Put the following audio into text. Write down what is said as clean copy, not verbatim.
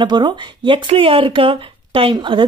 போகிறோம்? எக்ஸில் யார் இருக்கா? டைம், அதாவது.